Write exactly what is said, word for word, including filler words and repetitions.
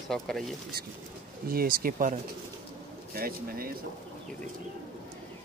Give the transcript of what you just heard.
शौक कराइए। इसकी ये इसके पर है। कैच में है ये सब। ये देखिए।